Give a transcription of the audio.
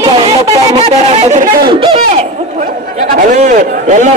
Hello ಎಲ್ಲ.